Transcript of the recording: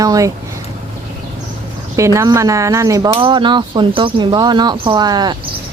น้องเอ้ย เป็นน้ำมานานั่นนี่บ่เนาะฝนตกนี่บ่เนาะเพราะว่า